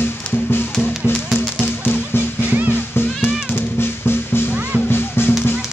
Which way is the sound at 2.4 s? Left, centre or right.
Right.